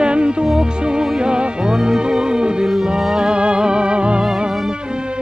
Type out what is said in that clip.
Tuoksuja on tulvillaan.